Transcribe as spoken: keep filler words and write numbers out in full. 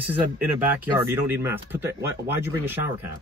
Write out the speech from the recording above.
This is a, in a backyard. You don't need masks. Put that. Why, why'd you bring a shower cap?